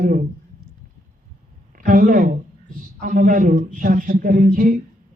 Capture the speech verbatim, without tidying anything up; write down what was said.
కల్లో అమ్మవారు సాక్షాత్కరించి.